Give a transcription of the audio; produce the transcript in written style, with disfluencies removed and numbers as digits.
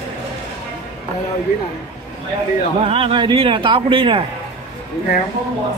Đây rồi, dưới này. Đi rồi. Mà hai thằng này đi nè, tao cũng đi nè. Đi theo.